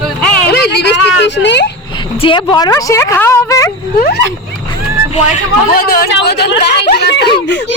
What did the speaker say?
Lipstick দিসনি? যে বড় সে খাওয়াবে। বোধন।